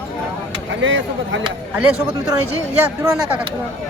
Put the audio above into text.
आले सोबत मित्रांनो याची. या फिरवा ना काका, फिरवा.